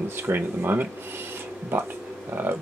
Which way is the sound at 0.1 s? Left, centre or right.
Right.